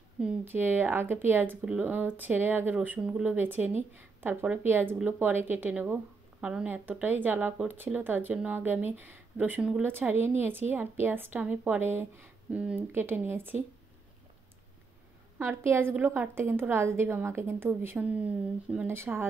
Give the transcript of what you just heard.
যে আগে পেঁয়াজগুলো ছেড়ে আগে রসুনগুলো বেছে নিই, তারপরে পেঁয়াজগুলো পরে কেটে নেব, কারণ এতটাই জ্বালা করছিল, তার জন্য আগে আমি রসুনগুলো ছাড়িয়ে নিয়েছি আর পেঁয়াজটা আমি পরে কেটে নিয়েছি। আর পেঁয়াজগুলো কাটতে কিন্তু রাজদীপ আমাকে কিন্তু ভীষণ মানে সাহায্য।